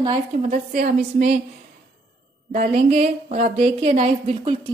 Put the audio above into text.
Knife की मदद से हम इसमें डालेंगे और आप देखिए नाइफ बिल्कुल।